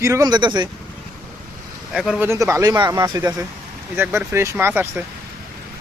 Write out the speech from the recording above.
কীরকম যাইতেছে এখন পর্যন্ত ভালোই মাছ হইতাছে। এই যে একবার ফ্রেশ মাছ আসছে।